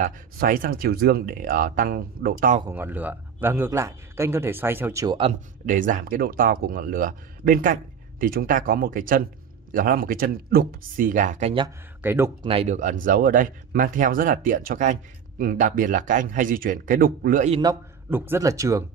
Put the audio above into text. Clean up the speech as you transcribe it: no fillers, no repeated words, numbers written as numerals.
Xoáy sang chiều dương để tăng độ to của ngọn lửa, và ngược lại các anh có thể xoay theo chiều âm để giảm cái độ to của ngọn lửa. Bên cạnh thì chúng ta có một cái chân, đó là một cái chân đục xì gà các anh nhé. Cái đục này được ẩn giấu ở đây, mang theo rất là tiện cho các anh, đặc biệt là các anh hay di chuyển. Cái đục lưỡi inox đục rất là trường.